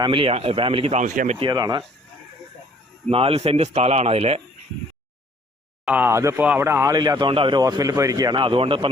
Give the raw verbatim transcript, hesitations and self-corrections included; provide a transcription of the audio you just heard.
Family ഫാമിലിക്ക് താമസിക്കാൻ പറ്റിയതാണ്. നാല് സെൻറ്റ് സ്ഥലമാണ് അതിൽ. ആ, അതിപ്പോൾ അവിടെ ആളില്ലാത്തതുകൊണ്ട് അവർ ഹോസ്പിറ്റലിൽ പോയിരിക്കുകയാണ്. അതുകൊണ്ട് ഇപ്പം.